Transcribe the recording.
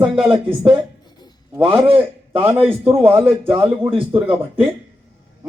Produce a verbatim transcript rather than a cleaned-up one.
సంఘాలకు ఇస్తే వారే దానా ఇస్తారు, వాళ్ళే జాలు కూడా ఇస్తారు. కాబట్టి.